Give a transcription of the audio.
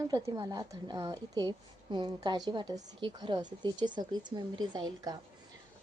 प्रतिमाला इथे काळजी वाटत असते की खरंच तिची सगळीच मेमरी जाईल का?